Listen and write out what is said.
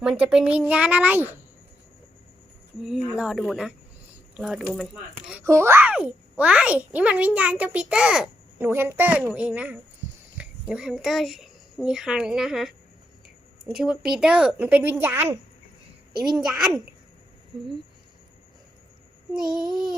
มันจะเป็นวิญญาณอะไร รอดูนะ รอดูมัน โอ้ยว้ายนี่มันวิญญาณเจ้าปีเตอร์ หนูแฮมสเตอร์หนูเองนะ หนูแฮมสเตอร์นี่ฮันนะฮะ มันชื่อว่าปีเตอร์ มันเป็นวิญญาณ ไอ้วิญญาณ นี่